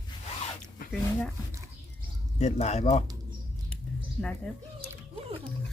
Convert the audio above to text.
กินละ เฮ็ดหลายบ่ น่าจะ